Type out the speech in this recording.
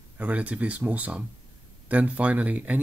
a relatively small sum. Then finally, any